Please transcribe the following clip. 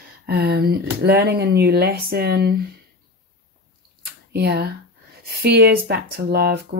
Learning a new lesson. Yeah. Fears back to love.